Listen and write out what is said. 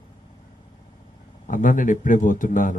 అన్నా నేను ఎప్పుడే పోతున్నాను.